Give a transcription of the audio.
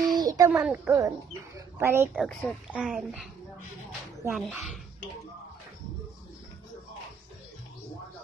Ito man ko. Palit og sudan. Yan.